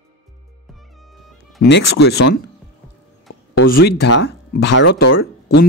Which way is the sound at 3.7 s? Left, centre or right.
Left.